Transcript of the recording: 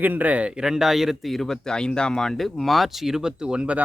வருகின்ற 2025ஆம் ஆண்டு மார்ச் 29ஆம்.